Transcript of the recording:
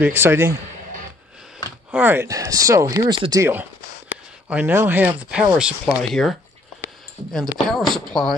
Exciting. All right, so here's the deal. I now have the power supply here, and the power supply.